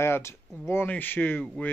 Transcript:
I had one issue